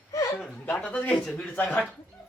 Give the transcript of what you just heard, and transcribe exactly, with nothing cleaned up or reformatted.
घाटातच घ्यायचं, बीडचा घाट.